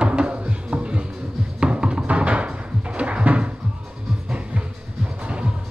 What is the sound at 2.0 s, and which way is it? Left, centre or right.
Cupboard open or close, right.